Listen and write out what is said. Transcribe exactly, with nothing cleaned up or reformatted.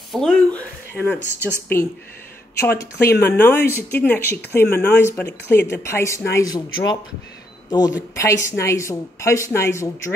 Flu, and it's just been tried to clear my nose. It didn't actually clear my nose, but it cleared the post-nasal drop, or the post-nasal, post-nasal drip.